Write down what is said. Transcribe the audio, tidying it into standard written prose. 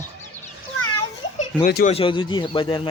હું ચેવો છો જુજી બજારમાં.